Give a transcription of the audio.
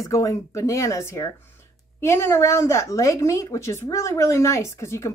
Going bananas here. In and around that leg meat, which is really, really nice because you can